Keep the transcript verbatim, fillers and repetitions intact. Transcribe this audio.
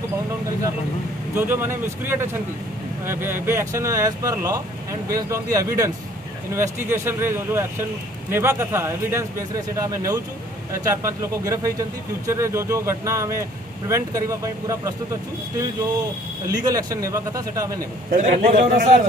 Bound down କରି ସାରିଲୁଣି। ଯୋଉ ଯୋଉମାନେ ମିସକ୍ରିଏଣ୍ଟ ଅଛନ୍ତି, ଏବେ action as per law and based on the evidence, ଇନଭେଷ୍ଟିଗେସନରେ ଯୋଉ ଯୋଉ ଆକ୍ସନ୍ ନେବା କଥା ଏଭିଡେନ୍ସ ବେସ୍ରେ, ସେଇଟା ଆମେ ନେଉଛୁ। ଚାରି ପାଞ୍ଚ ଲୋକ ଗିରଫ ହେଇଛନ୍ତି। ଫ୍ୟୁଚରରେ ଯୋଉ ଯୋଉ ଘଟଣା ଆମେ ପ୍ରିଭେଣ୍ଟ କରିବା ପାଇଁ ପୁରା ପ୍ରସ୍ତୁତ ଅଛୁ। ଷ୍ଟିଲ୍ ଯୋଉ ଲିଗାଲ ଆକ୍ସନ୍ ନେବା କଥା, ସେଟା ଆମେ ନେବୁ।